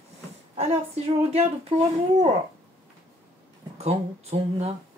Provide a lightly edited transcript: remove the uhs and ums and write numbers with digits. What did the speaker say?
Alors, si je regarde pour l'amour, quand on a